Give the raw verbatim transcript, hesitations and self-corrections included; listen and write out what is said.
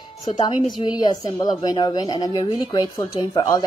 So Tamim is really a symbol of Win or Win, and we are really grateful to him for all that.